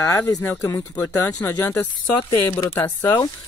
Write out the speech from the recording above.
Né, o que é muito importante, não adianta só ter brotação.